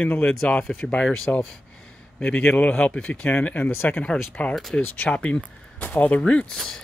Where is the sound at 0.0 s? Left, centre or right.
Centre.